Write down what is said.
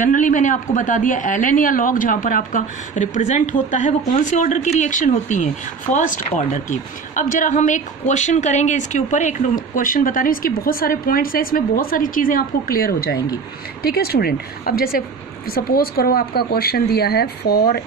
Generally मैंने आपको बता दिया ln या लॉग जहां पर आपका रिप्रेजेंट होता है वो कौन से ऑर्डर की रिएक्शन होती है, फर्स्ट ऑर्डर की। अब जरा हम एक क्वेश्चन करेंगे इसके ऊपर, एक क्वेश्चन बता रही हूँ, इसके बहुत सारे पॉइंट्स हैं, इसमें बहुत सारी चीज़ें आपको क्लियर हो जाएंगी। ठीक है स्टूडेंट, अब जैसे सपोज करो आपका क्वेश्चन दिया है फॉर।